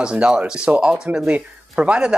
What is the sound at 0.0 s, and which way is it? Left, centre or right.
Speech, centre.